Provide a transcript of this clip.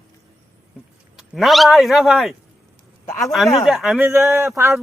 না ভাই, না ভাই। তা আগুন। আমি যে 5।